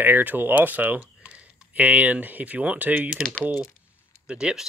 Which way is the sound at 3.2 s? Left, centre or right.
Centre.